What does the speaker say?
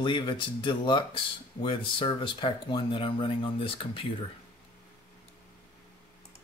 Believe it's Deluxe with Service Pack 1 that I'm running on this computer.